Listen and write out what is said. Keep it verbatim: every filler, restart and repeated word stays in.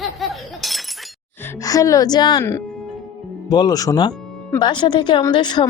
Hello জান। বলো সোনা। বাসা থেকে আমাদের।